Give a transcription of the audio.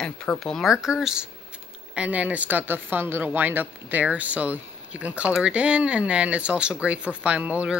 and purple markers. And then it's got the fun little wind up there, so you can color it in, and then it's also great for fine motor.